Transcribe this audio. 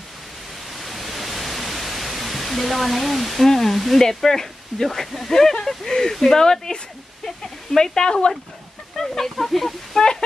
Dalawa na yan. Hindi, per joke. Bawat isa. May tawad. Per.